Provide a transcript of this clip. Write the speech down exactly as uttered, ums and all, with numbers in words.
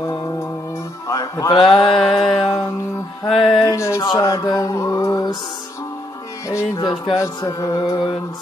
I plan and shadows in the.